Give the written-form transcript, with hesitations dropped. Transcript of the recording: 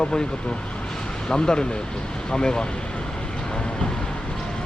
보니까 또 남다르네요. 또 감회가.